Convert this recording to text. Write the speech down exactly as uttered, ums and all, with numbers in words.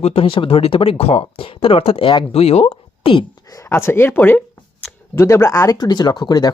উত্তর হিসেবে ধরে নিতে পারি ঘ, তাহলে অর্থাৎ এক, দুই ও তিন। আচ্ছা, এরপরে যদি আমরা আরেকটু নিচে লক্ষ্য করি, দেখো।